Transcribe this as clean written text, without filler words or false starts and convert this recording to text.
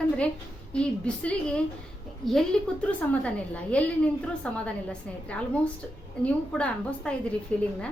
ಅಂದರೆ ಈ ಬಿಸಿಲಿಗೆ ಎಲ್ಲಿ ಕೂತ್ರೂ ಸಮಾಧಾನ ಇಲ್ಲ, ಎಲ್ಲಿ ನಿಂತರೂ ಸಮಾಧಾನ ಇಲ್ಲ ಸ್ನೇಹಿತರೆ. ಆಲ್ಮೋಸ್ಟ್ ನೀವು ಕೂಡ ಅನುಭವಿಸ್ತಾ ಇದ್ದೀರಿ ಫೀಲಿಂಗ್ನ.